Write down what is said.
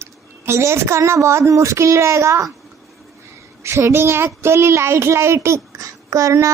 Erase करना बहुत मुश्किल रहेगा। Shading actually light light ही करना।